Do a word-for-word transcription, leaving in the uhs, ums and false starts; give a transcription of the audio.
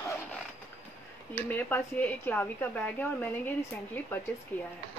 ये मेरे पास ये एक लावी का बैग है और मैंने ये रिसेंटली परचेज़ किया है।